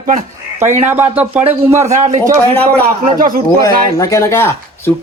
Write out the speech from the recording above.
પણ પૈણાબા તો પડે, ઉંમર થાય એટલે ચો છૂટકો, બાપનો ચો છૂટકો થાય? નકે નકે.